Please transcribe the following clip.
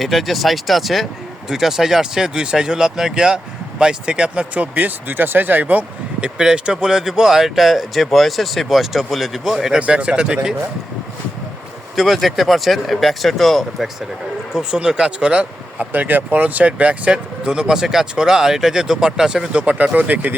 এটার যে সাইজটা আছে, দুইটা সাইজ আসছে, দুই সাইজ হলো আপনার গিয়া 22 থেকে আপনার 24, দুইটা সাইজ। এবং এই প্রাইসটাও বলে দিব, আর এটা যে বয়সের সেই বয়সটাও বলে দিব। এটার ব্যাক সাইডটা দেখি, তো দেখতে পাচ্ছেন ব্যাক সাইডটাও ব্যাক সাইডে খুব সুন্দর কাজ করা। আপনার গিয়া front side back side দোনো পাশে কাজ করা। আর এটা যে দোপাট্টা আছে, আমি দোপাট্টাটাও দেখিয়ে দিই।